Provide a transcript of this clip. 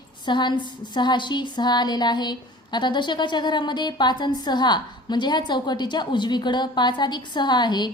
6 6शी 6 आलेला आहे. आता दशकाच्या घरामध्ये 5 आणि 6 म्हणजे ह्या चौकटीच्या उजवीकडं 5 अधिक 6 आहे.